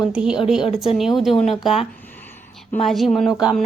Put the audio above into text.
कोणतीही अडीअडचण येऊ देऊ नका. माझी मनोकामना.